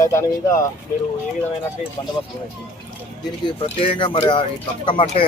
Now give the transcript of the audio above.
దాని మీద మీరు ఏ విధమైన బందోబస్తు? దీనికి ప్రత్యేకంగా మరి ఈ బతుకమ్మ అంటే.